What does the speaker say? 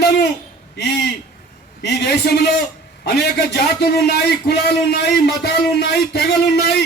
ఈ దేశంలో అనేక జాతులు ఉన్నాయి, కులాలు ఉన్నాయి, మతాలు ఉన్నాయి, తెగలున్నాయి.